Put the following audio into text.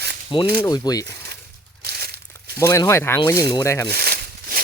หมุนอุยปุย บ่แม่นห้อยถังไว้ยิงหนูได้ครับนี่